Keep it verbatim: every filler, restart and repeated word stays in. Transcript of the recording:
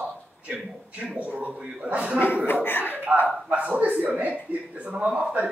剣も剣もほろろというか、なんとなく、あ、まあそうですよねって言って、そのままふたり。